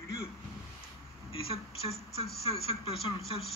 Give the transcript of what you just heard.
Lieu. Et cette personne,